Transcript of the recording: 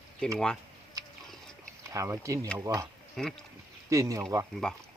จิ้นงัว ถามว่าจิ้นเหนียวก่อ จิ้นเหนียวก่อ บ่